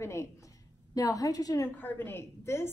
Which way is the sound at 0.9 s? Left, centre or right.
Left.